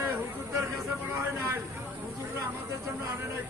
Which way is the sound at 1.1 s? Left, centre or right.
Right.